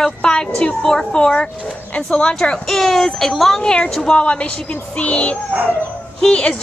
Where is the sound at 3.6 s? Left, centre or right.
Centre.